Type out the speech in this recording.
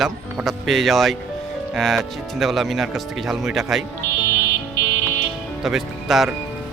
হঠাৎ পেয়ে যাওয়ায় চিন্তা করলাম ইনার কাছ থেকে ঝালমুড়িটা খাই। তবে তার